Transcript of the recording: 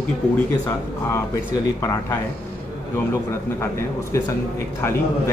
की पूड़ी के साथ बेसिकली पराठा है जो हम लोग व्रत में खाते हैं, उसके संग एक थाली।